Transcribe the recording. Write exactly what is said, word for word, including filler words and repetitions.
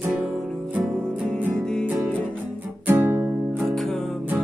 जीवन भुलिदिए आँखामा।